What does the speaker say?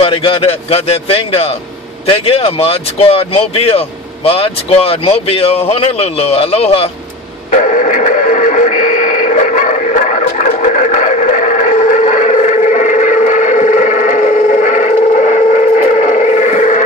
Everybody got that thing down. Take care, Mod Squad Mobile. Mod Squad Mobile, Honolulu. Aloha.